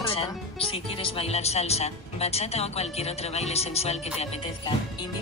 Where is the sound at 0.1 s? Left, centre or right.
Centre.